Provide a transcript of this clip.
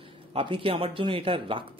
আপনি কি আমার জন্য এটা রাখতে